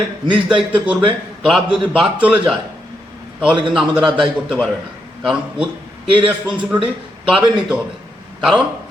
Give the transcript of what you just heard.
নিজ দায়িত্বে করবে। ক্লাব যদি বাদ চলে যায়, তাহলে কিন্তু আমাদের আর দায়ী করতে পারবে না, কারণ এই রেসপন্সিবিলিটি ক্লাবের নিতে হবে। কারণ।